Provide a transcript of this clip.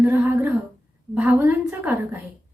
चंद्र हा ग्रह भावनांचा कारक आहे.